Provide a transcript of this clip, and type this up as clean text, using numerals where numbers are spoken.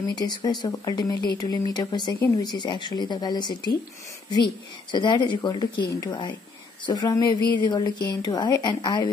Meter square. So ultimately it will be meter per second, which is actually the velocity v. So that is equal to k into I. So from here v is equal to k into I, and I.